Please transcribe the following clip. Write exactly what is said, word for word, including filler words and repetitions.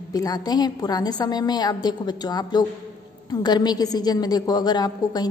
पिलाते हैं पुराने समय में। अब देखो बच्चों, आप लोग गर्मी के सीजन में देखो, अगर आपको कहीं।